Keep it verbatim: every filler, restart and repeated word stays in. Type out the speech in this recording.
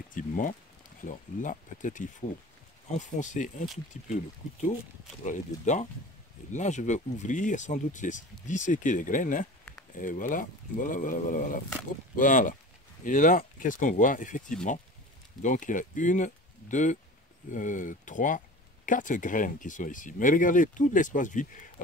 Effectivement. Alors là, peut-être il faut enfoncer un tout petit peu le couteau pour aller dedans. Et là, je vais ouvrir, sans doute j'ai disséqué les graines. Hein. Et voilà, voilà, voilà, voilà, voilà. Hop, voilà. Et là, qu'est-ce qu'on voit? Effectivement, donc il y a une, deux, euh, trois, quatre graines qui sont ici. Mais regardez tout l'espace vide.